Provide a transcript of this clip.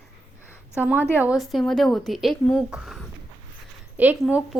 समाधी अवस्थेमध्ये होती. एक मूक.